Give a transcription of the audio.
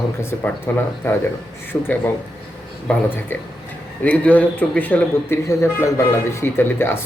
কাছে প্রার্থনা তারা যেন সুখ এবং ভালো থাকে। এদিকে 2024 সালে 32,000 প্লাস বাংলাদেশি ইতালিতে।